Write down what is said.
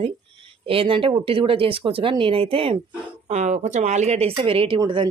ఏంటంటే ఉట్టిది కూడా చేసుకోవచ్చు, కానీ నేనైతే కొంచెం ఆలుగడ్డ వేస్తే వెరైటీ ఉంటుందని.